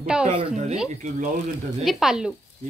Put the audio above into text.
బుట్టాలు ఉంటుంది, ఇట్లా బ్లౌజ్ ఉంటుంది. ఇది పళ్ళు.